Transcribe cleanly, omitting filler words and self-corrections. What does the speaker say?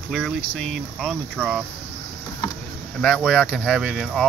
Clearly seen on the trough, and that way I can have it in all